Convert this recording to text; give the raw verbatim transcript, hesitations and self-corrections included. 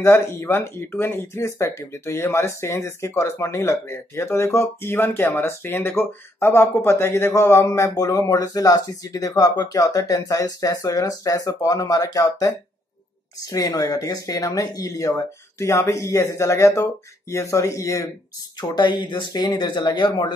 Are E one, E two and E three respectively. तो ये हमारे स्ट्रेन इसके कॉरेस्पॉन्डिंग लग रहे हैं, ठीक है। तो देखो ई वन क्या है हमारा स्ट्रेन, देखो अब आपको पता है कि देखो अब हम मैं बोलूंगा मॉडुलस इलास्टिसिटी, देखो आपका क्या होता है, टेंसाइल स्ट्रेस होएगा ना, स्ट्रेस अपॉन हमारा क्या होता है, स्ट्रेन होएगा, ठीक है। स्ट्रेन हमने ई लिया हुआ है, तो यहाँ पे ई ऐसे चला गया, तो ये सॉरी ये छोटा ई इधर स्ट्रेन इधर चला गया और मॉडुलस।